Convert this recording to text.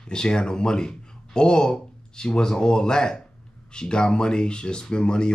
And she had no money. Or she wasn't all that. She got money, she just spent money.